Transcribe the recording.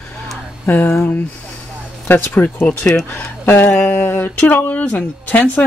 That's pretty cool too. $2.10.